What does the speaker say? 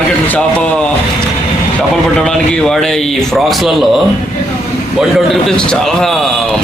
మార్కెట్లో చేపలు పట్టడానికి వాడే ఈ ఫ్రాక్స్లలో 120 రూపీస్ చాలా.